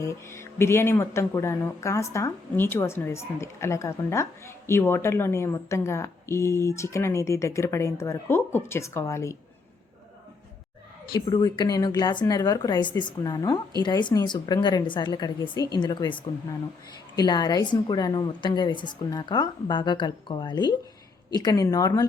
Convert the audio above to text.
బిర్యానీ మొత్తం కూడాను కాస్త నీచు వాసన వేస్తుంది. అలా కాకుండా ఈ వాటర్లోనే మొత్తంగా ఈ చికెన్ అనేది దగ్గర పడేంత వరకు కుక్ చేసుకోవాలి. ఇప్పుడు ఇక్కడ నేను గ్లాసున్నర వరకు రైస్ తీసుకున్నాను. ఈ రైస్ని శుభ్రంగా 2 సార్లు కడిగేసి ఇందులోకి వేసుకుంటున్నాను. ఇలా రైస్ని కూడాను మొత్తంగా వేసేసుకున్నాక బాగా కలుపుకోవాలి. ఇక్కడ నేను నార్మల్